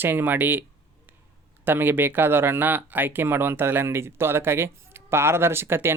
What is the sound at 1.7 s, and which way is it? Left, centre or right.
Speech, right.